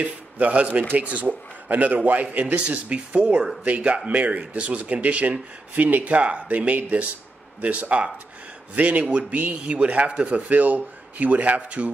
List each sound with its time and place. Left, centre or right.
0.0 s speech: right
10.5 s speech: right